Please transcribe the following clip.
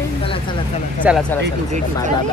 चला चला चला. चला चला चला, बाय बाय.